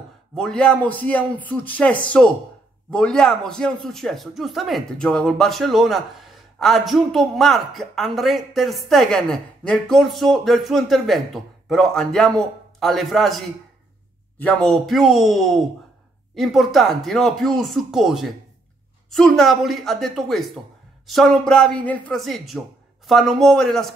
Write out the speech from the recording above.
Vogliamo sia un successo. Vogliamo sia un successo. Giustamente, gioca col Barcellona. Ha aggiunto Marc-André Ter Stegen nel corso del suo intervento. Però andiamo alle frasi, diciamo, più importanti, no? Più succose. Sul Napoli ha detto questo: sono bravi nel fraseggio, fanno muovere la squadra.